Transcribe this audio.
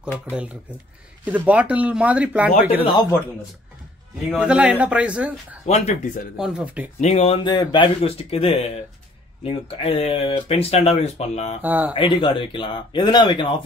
Crocodile இருக்குது. இது பாட்டில் மாதிரி பிளான்ட் வைக்கிறது. Half பாட்டிலுங்க sir. நீங்க இதெல்லாம் என்ன பிரைஸ்? 150 சார் இது. 150. நீங்க வந்து பேபிகோ ஸ்டிக் இது நீங்க பென் ஸ்டாண்டாவும் யூஸ் பண்ணலாம், ஐடி கார்டு வைக்கலாம், எதுனா வைக்கலாம்.